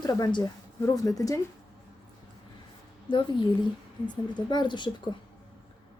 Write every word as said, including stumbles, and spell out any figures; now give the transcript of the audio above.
Jutro będzie równy tydzień do Wigilii, więc naprawdę bardzo szybko.